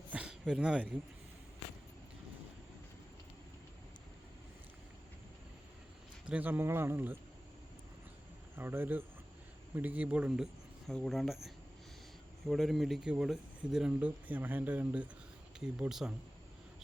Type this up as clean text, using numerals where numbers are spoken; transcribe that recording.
വരുന്നതായിരിക്കും. ഇത്രയും സംഭവങ്ങളാണുള്ളത്. അവിടെ ഒരു മിഡി കീബോർഡുണ്ട്. അതുകൂടാണ്ട് ഇവിടെ ഒരു മിഡി കീബോർഡ്. ഇത് രണ്ടും യമഹേന്റെ രണ്ട് കീബോർഡ്സാണ്.